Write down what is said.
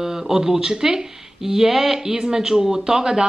odlučiti je između toga da